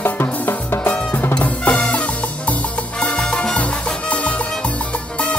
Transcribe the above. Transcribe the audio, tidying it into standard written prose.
(no speech)